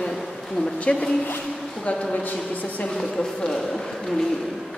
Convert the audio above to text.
Номер 4, когато вече ти съвсем такъв, нали,